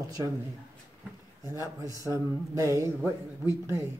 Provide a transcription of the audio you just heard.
Germany. And that was May, week May.